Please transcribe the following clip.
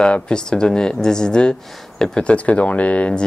Ça puisse te donner des idées et peut-être que dans les 10